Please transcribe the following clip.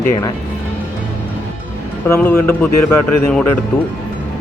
ചെയ്യണേ. അപ്പോൾ നമ്മൾ വീണ്ടും പുതിയൊരു ബാറ്ററി ഇതിനും കൂടെ എടുത്തു.